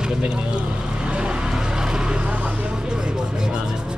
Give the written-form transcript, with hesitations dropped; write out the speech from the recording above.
Bembeng ni.